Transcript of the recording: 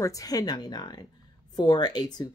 Were $10.99 for a two.